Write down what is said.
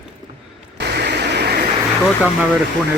Що там наверху не